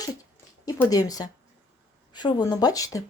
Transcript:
І подивимося, що воно, бачите?